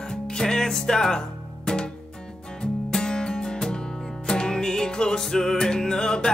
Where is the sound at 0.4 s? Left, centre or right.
Centre.